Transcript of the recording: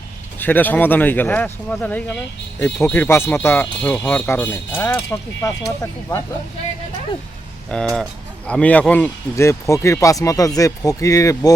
সেটা সমাধান হয়ে গেল। হ্যাঁ, সমাধান হয়ে গেল। এই ফকির পাঁচমাথা হওয়ার কারণে। হ্যাঁ, ফকির পাঁচ মাথা খুব ভালো। আমি এখন যে ফকির পাঁচমাথার যে ফকিরের বউ।